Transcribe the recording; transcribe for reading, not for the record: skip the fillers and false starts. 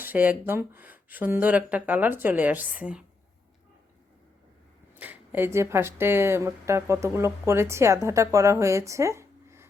সে একদম সুন্দর একটা কালার চলে আসছে। এই যে ফার্স্টে একটা কতগুলো করেছি, আধাটা করা হয়েছে।